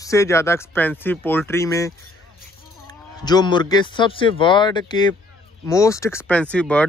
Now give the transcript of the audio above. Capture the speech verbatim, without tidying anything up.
सबसे ज़्यादा expensive poultry में जो मुर्गे सबसे वर्ल्ड के most expensive bird.